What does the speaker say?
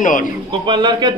নর। কোপাল্লারকে।